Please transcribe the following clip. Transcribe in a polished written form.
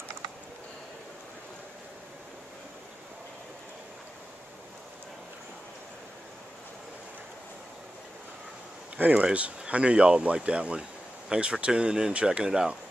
Anyways, I knew y'all would like that one. Thanks for tuning in and checking it out.